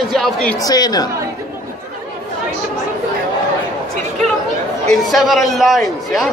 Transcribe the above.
Sie auf die Zähne. In several lines, ja?